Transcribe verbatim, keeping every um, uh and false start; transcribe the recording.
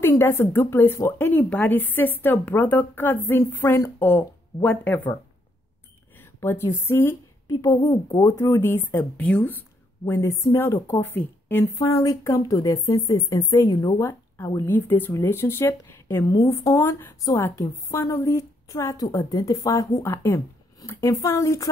Think that's a good place for anybody, sister, brother, cousin, friend, or whatever. But you see, people who go through this abuse, when they smell the coffee and finally come to their senses and say, you know what, I will leave this relationship and move on so I can finally try to identify who I am and finally try.